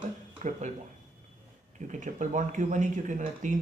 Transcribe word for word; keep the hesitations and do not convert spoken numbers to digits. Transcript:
पर triple bond, क्योंकि triple bond क्यों बनी, क्योंकि उन्होंने तीन।